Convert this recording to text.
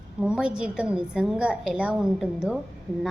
ముంబై జీవితం నిజంగా ఎలా ఉంటుందో.